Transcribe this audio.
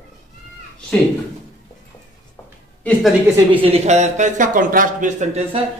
sick. इस तरीके से भी इसे लिखा जाता है। इसका contrast based sentence है।